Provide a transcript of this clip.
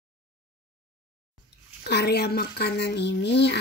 Karya makanan ini.